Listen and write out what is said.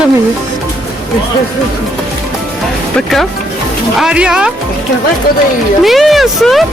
Bakın. Arya. Bak o da yiyor. Ne yiyorsun?